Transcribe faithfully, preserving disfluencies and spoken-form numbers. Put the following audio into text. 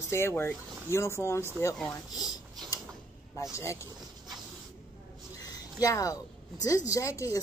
Stay at work, uniform still on. My jacket. Y'all, this jacket is